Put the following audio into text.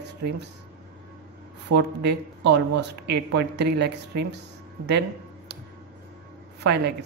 Streams. Fourth day almost 8.3 lakh streams, then 5 lakh.